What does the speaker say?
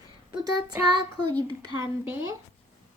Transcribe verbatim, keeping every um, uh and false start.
Bu da taco gibi pembe.